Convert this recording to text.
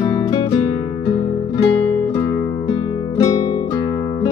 (no speech)